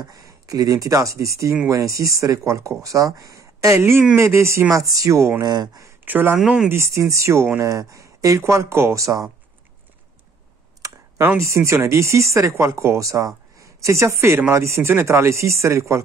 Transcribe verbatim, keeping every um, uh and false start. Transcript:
Che l'identità si distingue in esistere e qualcosa, è l'immedesimazione, cioè la non distinzione e il qualcosa. La non distinzione di esistere e qualcosa. Se si afferma la distinzione tra l'esistere e il qualcosa,